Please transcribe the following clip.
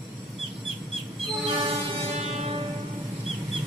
(no speech)